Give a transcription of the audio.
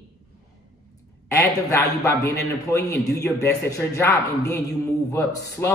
Add the value by being an employee and do your best at your job, and then you move up slow.